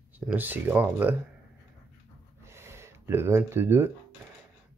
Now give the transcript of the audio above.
Sinon, c'est grave, hein. Le 22.